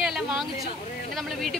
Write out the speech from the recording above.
എല്ലാം വാങ്ങിച്ചു. ഇനി നമ്മൾ വീട്ടിൽ.